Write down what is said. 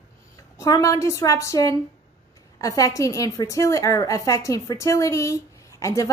Hormone disruption affecting infertility and